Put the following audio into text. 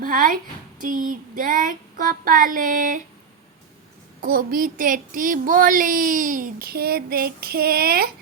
ভাই টিপ দেয় কপালে। কবিতাটি বলি দেখে দেখে।